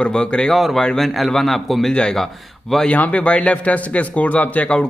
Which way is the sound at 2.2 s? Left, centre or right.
Centre.